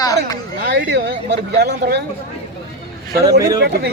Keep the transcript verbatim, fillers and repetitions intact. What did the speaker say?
నా ఐడి మరి ఎలా? సరే, మీరు.